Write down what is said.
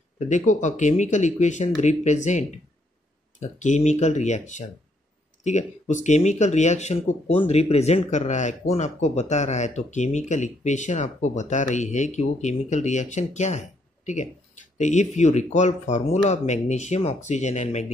तो देखो, a chemical equation represent a chemical reaction, ठीक है। उस केमिकल रिएक्शन को कौन रिप्रेजेंट कर रहा है, कौन आपको बता रहा है, तो केमिकल इक्वेशन आपको बता रही है कि वो केमिकल रिएक्शन क्या है, ठीक है। तो if you recall formula of magnesium oxygen and